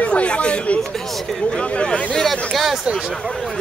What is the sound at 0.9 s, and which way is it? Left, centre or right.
Speech, centre.